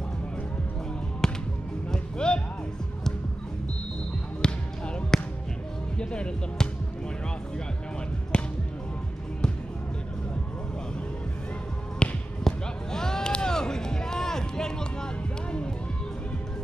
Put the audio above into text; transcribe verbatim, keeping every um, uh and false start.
Nice. Good. Adam. Get there, Ernesto. Come on, you're off. You got no one. You're welcome. Got Oh, yes! Daniel's not done yet.